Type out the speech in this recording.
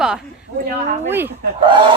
บ่อุ้ย